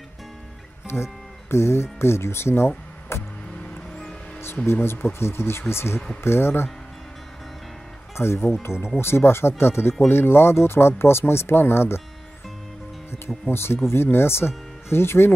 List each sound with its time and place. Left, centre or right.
0.9 s speech: centre
1.5 s speech: left
3.1 s vehicle: left
3.5 s music: centre
4.6 s speech: left
8.2 s speech: left
13.5 s speech: left